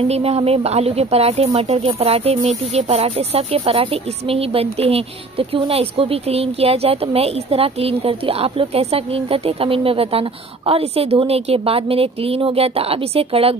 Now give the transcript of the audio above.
ठंडी में हमें आलू के पराठे, मटर के पराठे, मेथी के पराठे, सब के पराठे इसमें ही बनते हैं, तो क्यों ना इसको भी क्लीन किया जाए। तो मैं इस तरह क्लीन करती हूँ, आप लोग कैसा क्लीन करते हैं कमेंट में बताना। और इसे धोने के बाद मैंने क्लीन हो गया था। अब इसे कड़क।